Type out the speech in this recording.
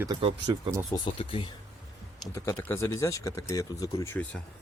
Є така обшивка насоса такий. Ось така залізячка, така я тут закручується.